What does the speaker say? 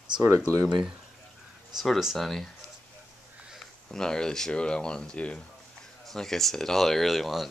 Sort of gloomy, sort of sunny. I'm not really sure what I want to do. Like I said, all I really want to